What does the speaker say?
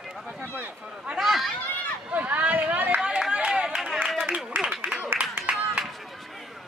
Vale, vale, vale, vale.